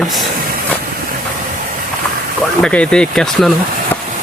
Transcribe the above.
కొండకైతే ఎక్కేస్తున్నాను.